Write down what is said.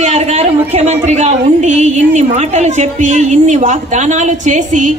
గారు ముఖ్యమంత్రిగా ఉండి ఇన్ని మాటలు చెప్పి ఇన్ని వాగ్దానాలు చేసి.